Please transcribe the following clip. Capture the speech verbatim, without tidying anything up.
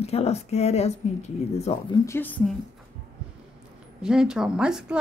Que elas querem as medidas, ó, vinte e cinco. Gente, ó, mais claro.